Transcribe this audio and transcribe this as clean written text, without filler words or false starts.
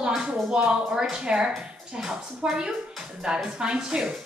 Onto a wall or a chair to help support you, that is fine too.